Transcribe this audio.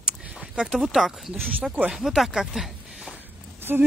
Как-то вот так. Да что ж такое? Вот так как-то.